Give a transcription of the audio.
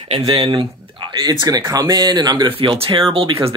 And then it's going to come in and I'm going to feel terrible because